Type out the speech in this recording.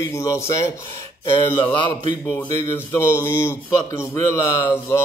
You know what I'm saying? And a lot of people, they just don't even fucking realize.